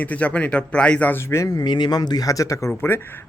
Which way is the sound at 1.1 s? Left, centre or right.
Left.